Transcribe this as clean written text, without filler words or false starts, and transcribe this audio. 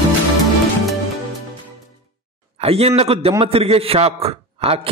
అయ్యన్నకు దెమ్మ తిరిగే షాక్. ఆ.